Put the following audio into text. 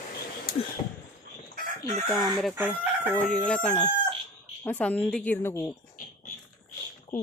ഇത് താമരക്കുളം കോഴികളെ കാണാം. ആ സന്ധ്യക്കിരുന്ന് പോവും.